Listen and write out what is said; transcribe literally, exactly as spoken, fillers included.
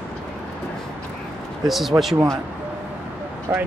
This is what you want. All right.